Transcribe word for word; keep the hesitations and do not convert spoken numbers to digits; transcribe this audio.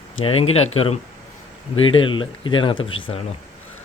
ഏതെങ്കിലും അക്വേറിയം വീടുകളിൽ ഇതേ കണക്കത്തെ ഫിഷസ് ആണോ?